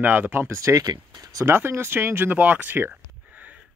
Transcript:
The pump is taking. So nothing has changed in the box here.